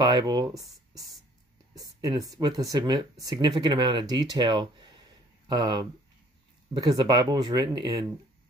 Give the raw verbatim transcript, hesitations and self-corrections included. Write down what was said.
Bible in a, with a significant amount of detail, um, because the Bible was written in